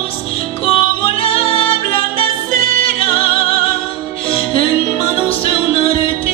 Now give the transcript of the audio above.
Como la blanda cera en manos de un artista.